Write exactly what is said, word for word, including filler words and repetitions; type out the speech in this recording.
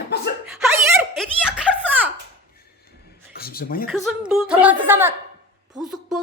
Hayır, eli yakarsa. Kızım sen manyak. Kızım bu Toplantı zaman. Bozuk bozuk.